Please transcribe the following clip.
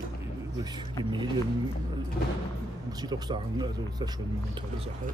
Durch die Medien muss ich doch sagen, also ist das schon eine tolle Sache.